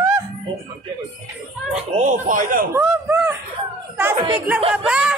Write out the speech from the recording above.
我唔係驚佢，嗰個快得。 Tapos biglang baba.